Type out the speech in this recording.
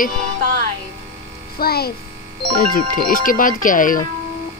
5. 5. झूठे। इसके बाद क्या आएगा?